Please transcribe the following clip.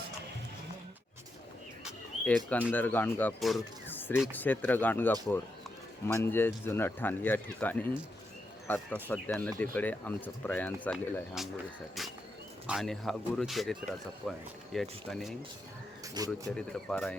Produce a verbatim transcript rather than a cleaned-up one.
एकंदर गाणगापूर, श्री क्षेत्र गाणगापूर म्हणजे जुनं ठाण या ठिकाणी आता सध्या नदीकडे आमचं प्रयाण चाललेलं आहे आंघोळीसाठी. आणि हा गुरुचरित्राचा पॉईंट, या ठिकाणी गुरुचरित्र पारायण.